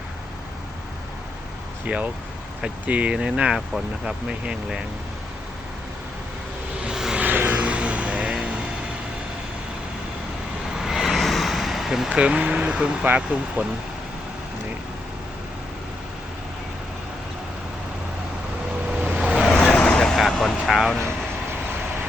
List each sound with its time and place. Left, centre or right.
2.6 s speech: centre
6.8 s vehicle: centre
7.2 s vehicle: right
10.8 s vehicle: centre
13.1 s speech: centre
19.0 s vehicle: centre
19.5 s vehicle: centre
19.7 s vehicle: centre
20.0 s vehicle: centre